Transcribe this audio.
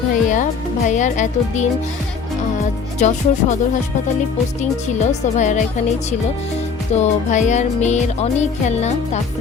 ভাইয়ার এতদিন যশোর সদর হাসপাতালে পোস্টিং ছিল, সো ভাইয়ারা এখানেই ছিল। তো ভাইয়ার মেয়ের অনেক খেলনা।